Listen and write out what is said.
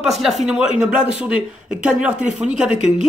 Parce qu'il a fait une blague sur des canulars téléphoniques avec un gay.